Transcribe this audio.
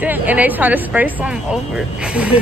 And they try to spray something over it.